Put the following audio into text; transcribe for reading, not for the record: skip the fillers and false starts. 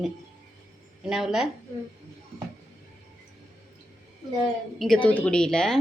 என்ன ஊரில்? இங்கே தூத்துக்குடியில்.